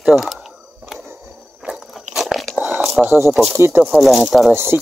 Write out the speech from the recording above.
Pasó hace poquito, fue la tardecita.